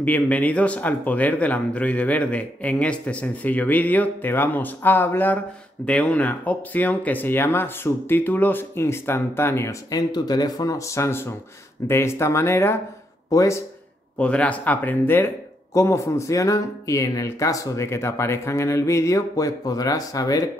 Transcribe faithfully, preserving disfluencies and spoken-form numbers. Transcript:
Bienvenidos al poder del Androide Verde. En este sencillo vídeo te vamos a hablar de una opción que se llama subtítulos instantáneos en tu teléfono Samsung. De esta manera, pues podrás aprender cómo funcionan y en el caso de que te aparezcan en el vídeo, pues podrás saber